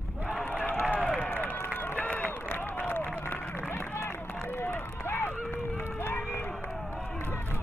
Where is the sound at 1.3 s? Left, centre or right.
Left.